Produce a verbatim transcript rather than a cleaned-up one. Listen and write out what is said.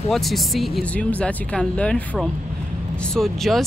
What you see is museums that you can learn from. So just